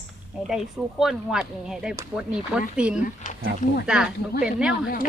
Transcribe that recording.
ให้ได้สู่คนงวดนี้ให้ได้ปลดหนี้ปลดสิน ครับผม จ้ะหนูเป็นแนว